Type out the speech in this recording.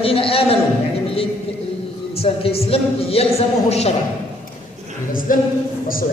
الذين آمنوا، يعني ملي الإنسان كيسلم يلزمه الشرع، إذا سلم.